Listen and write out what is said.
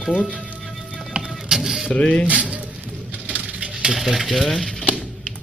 Код. 3. Що таке?